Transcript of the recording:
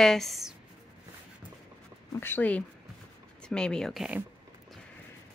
This. Actually, it's maybe okay.